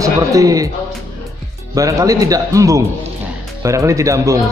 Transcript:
Seperti barangkali tidak embung. Barangkali tidak embung.